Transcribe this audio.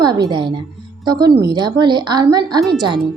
জবাবই দেয় না। তখন মীরা বলে, আরমান আমি জানি।